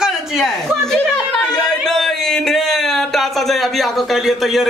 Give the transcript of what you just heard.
करै छियै? कथी भेल? ये नहीं ने टासा जे बियाह को कहलिए तो ये।